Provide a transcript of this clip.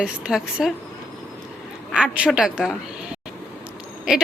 থাকছে 800 টাকা। এটা।